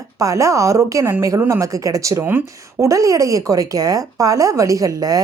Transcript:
பல ஆரோக்கிய நன்மைகளும் நமக்கு கிடைச்சிரும். உடல் எடையை குறைக்க பல வழிகளில்.